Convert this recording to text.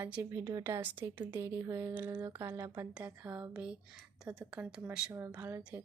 আজ ভিডিওটা আসতে একটু দেরি হয়ে গেলো, তো কাল আবার দেখা হবে। ততক্ষণ তোমরা সবাই ভালো থেকো।